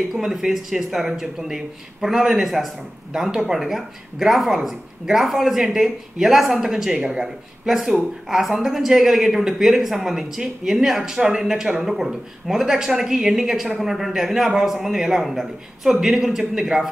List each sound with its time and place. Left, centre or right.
0.1 s a man's voice: centre